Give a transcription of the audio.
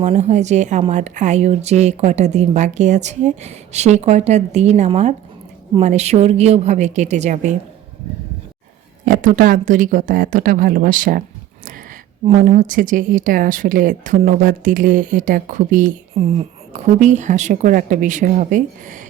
মনে হয় যে আমার আয়ুর যে কয়টা দিন বাকি আছে সে কয়টা দিন আমার মানে স্বর্গীয়ভাবে কেটে যাবে। এতটা আন্তরিকতা, এতটা ভালোবাসা, মনে হচ্ছে যে এটা আসলে ধন্যবাদ দিলে এটা খুবই খুবই হাস্যকর একটা বিষয় হবে।